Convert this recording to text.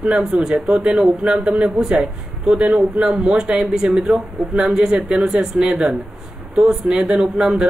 ઉપનામ શું છે? તો તેનું ઉપનામ તમને પૂછાય તો તેનું ઉપનામ મોસ્ટ આઈએમપી છે મિત્રો. ઉપનામ જે છે તેનું છે સ્નેધન. તો સ્નેધન ઉપનામ.